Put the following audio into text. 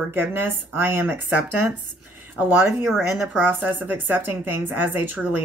Forgiveness. I am acceptance. A lot of you are in the process of accepting things as they truly